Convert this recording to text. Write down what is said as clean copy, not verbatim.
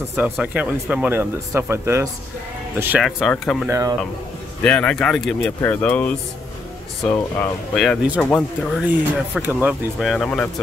And stuff, so I can't really spend money on this stuff like this. The Shaqs are coming out. Yeah, and I gotta get me a pair of those. So, but yeah, these are 130. I freaking love these, man. I'm gonna have to.